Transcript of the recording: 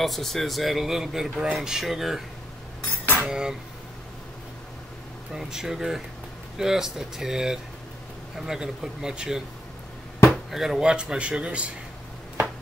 Also says add a little bit of brown sugar. Brown sugar, just a tad. I'm not going to put much in. I got to watch my sugars.